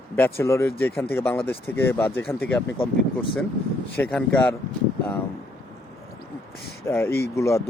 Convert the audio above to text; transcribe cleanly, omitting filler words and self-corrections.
ব্যাচেলরের যেখান থেকে বাংলাদেশ থেকে বা যেখান থেকে আপনি কমপ্লিট করছেন সেখানকার এইগুলো।